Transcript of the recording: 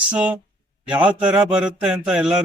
ಯಾವ ತರ ಬರುತ್ತೆ ಅಂತ ಎಲ್ಲರಿಗೂ.